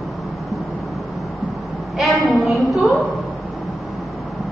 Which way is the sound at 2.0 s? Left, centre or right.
Centre.